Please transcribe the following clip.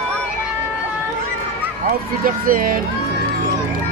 Auf Wiedersehen.